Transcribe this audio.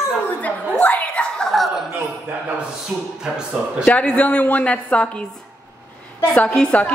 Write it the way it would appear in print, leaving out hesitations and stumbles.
What are those? No, that was a soup type of stuff. Daddy's the only one that's Sakis. Saki, Saki.